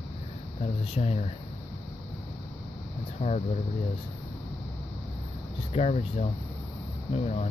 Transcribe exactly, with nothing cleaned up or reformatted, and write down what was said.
Thought it was a shiner. It's hard, whatever it is. Just garbage though. Moving on.